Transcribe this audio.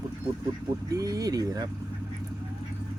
ปุดปุดปุดปุดดีดีนะครับ